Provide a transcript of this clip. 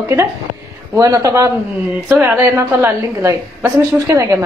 كده. وأنا طبعا sorry عليا ان أنا اطلع ال ring light، بس مش مشكلة يا جماعة.